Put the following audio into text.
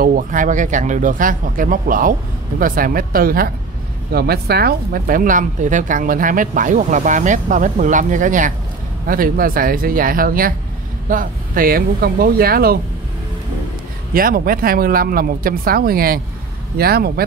Hoặc hai ba cây cần đều được ha, hoặc cây móc lỗ chúng ta xài 1,4 m ha. Rồi 1,6 m, 1,75 m thì theo cần mình 2,7 m hoặc là 3 m, 3,15 m nha cả nhà. Đó thì chúng ta xài sẽ dài hơn nha. Đó thì em cũng công bố giá luôn. Giá 1m25 là 160.000, giá 1m.